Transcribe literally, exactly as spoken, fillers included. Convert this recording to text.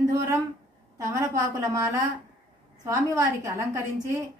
సింధూరం, తమలపాకుల మాల స్వామివారికి అలంకరించి.